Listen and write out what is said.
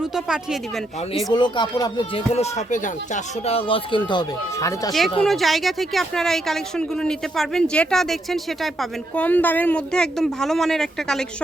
দ্রুত পাঠিয়ে দিবেন, কারণ এগুলো কাপড় আপনি যে কোনো শপে যান 400 টাকা গজ কিনতে হবে, 450 যে কোনো জায়গা থেকে আপনারা এই কালেকশনগুলো নিতে পারবেন। যেটা দেখছেন সেটাই পাবেন, কম দামের মধ্যে একদম ভালো মানের একটা কালেকশন।